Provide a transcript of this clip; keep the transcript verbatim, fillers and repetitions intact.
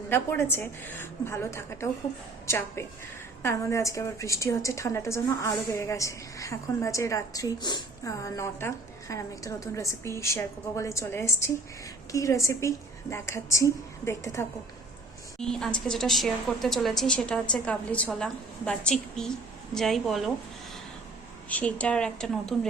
ঠান্ডা পড়েছে, ভালো থাকাটাও খুব চাপে। তার মধ্যে আজকে আবার বৃষ্টি হচ্ছে, ঠান্ডাটা যেন আরও বেড়ে গেছে। এখন বাজে রাত্রি নটা, আর আমি একটা নতুন রেসিপি শেয়ার করবো বলে চলে এসেছি। কী রেসিপি দেখাচ্ছি, দেখতে থাকো। আমি আজকে যেটা শেয়ার করতে চলেছি সেটা হচ্ছে কাবলি ছোলা বা চিকপি যাই বলো, সেইটার একটা নতুন।